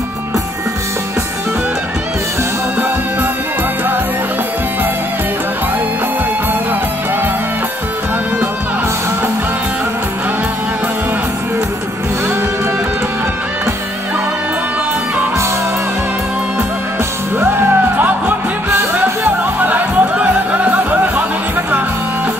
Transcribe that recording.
ขอบคุณทีมงานเสียเบี้ยวน้องมาไหลผมด้วยแล้วกันนะครับผมที่ขอเพลงนี้กันมา